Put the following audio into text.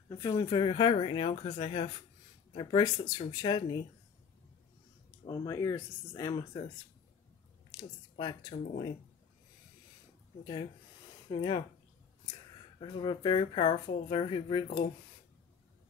I'm feeling very high right now because I have my bracelets from Chadney on my ears. This is amethyst. This is black tourmaline. Okay. Yeah. I feel very powerful, very regal.